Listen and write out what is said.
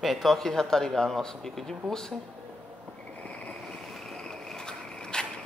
Bem, então aqui já está ligado o nosso bico de Bunsen.